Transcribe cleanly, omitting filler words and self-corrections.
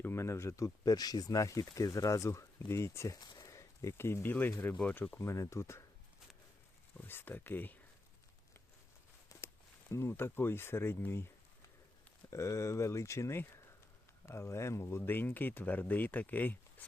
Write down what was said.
І у мене вже тут перші знахідки зразу. Дивіться, який білий грибочок у мене тут. Ось такий. Ну, такої середньої величини. Але молоденький, твердий такий.